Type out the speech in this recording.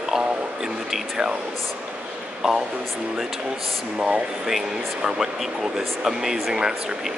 All in the details. All those little small things are what equal this amazing masterpiece.